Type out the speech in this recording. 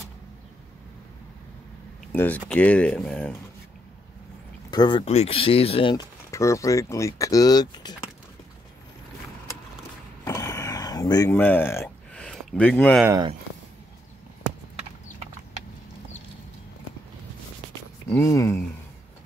Let's get it, man. Perfectly seasoned, perfectly cooked. Big Mac. Big Mac. Mmm.